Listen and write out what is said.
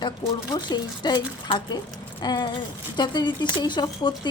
করব সেইটাই থাকে। যথারীতি সেই সব করতে।